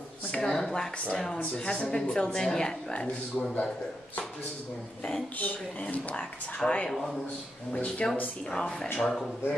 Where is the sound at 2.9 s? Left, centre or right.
Left.